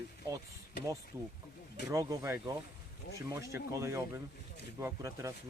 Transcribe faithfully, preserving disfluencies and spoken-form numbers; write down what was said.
Od mostu drogowego przy moście kolejowym, gdzie był akurat teraz.